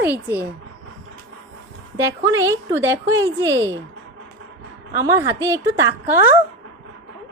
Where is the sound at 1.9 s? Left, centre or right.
Centre.